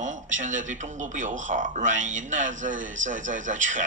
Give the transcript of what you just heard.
现在对中国不友好，软银呢在全。